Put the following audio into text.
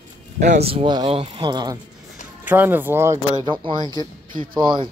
As well. Hold on. I'm trying to vlog, but I don't want to get people.